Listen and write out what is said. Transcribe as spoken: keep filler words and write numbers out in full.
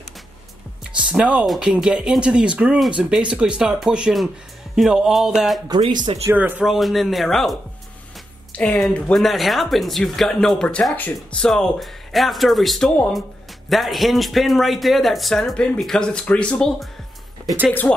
Snow can get into these grooves and basically start pushing, you know, all that grease that you're throwing in there out. And when that happens, you've got no protection. So after every storm, that hinge pin right there, that center pin, because it's greasable, it takes what?